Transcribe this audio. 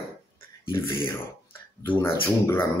Il vero, d'una giungla.